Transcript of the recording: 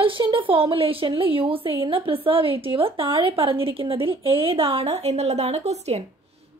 എമൽഷന്റെ ഫോർമുലേഷനിൽ use ചെയ്യുന്ന preservative താഴെ പറഞ്ഞിരിക്കുന്നതിൽ ഏതാണ് എന്നുള്ളതാണ് ക്വസ്റ്റ്യൻ.